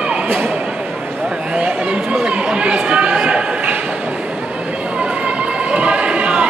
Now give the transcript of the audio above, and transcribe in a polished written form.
Elle a eu du mal à comprendre que là c'était.